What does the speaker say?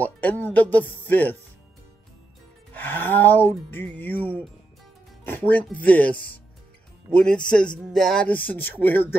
End of the fifth. How do you print this when it says Madison Square